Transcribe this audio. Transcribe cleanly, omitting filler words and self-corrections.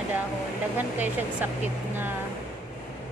Dahon. Daghan kay siyang sakit nga.